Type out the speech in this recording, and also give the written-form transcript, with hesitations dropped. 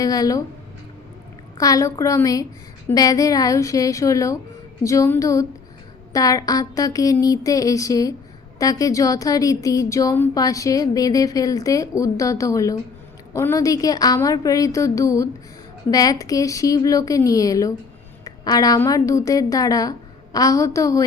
গেল। কালক্রমে ব্যাধের আয়ু শেষ হলো। যমদূত তার আত্মাকে নিতে এসে তাকে যথারীতি যমপাশে বেঁধে ফেলতে উদ্যত হলো। অন্যদিকে আমার প্রেরিত দূত ব্যাধকে শিবলোকে নিয়ে এলো। আর আমার দূতের দ্বারা আহত হয়ে।